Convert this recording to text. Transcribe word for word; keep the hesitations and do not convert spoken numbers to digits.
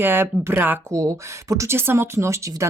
Braku, poczucie samotności w danym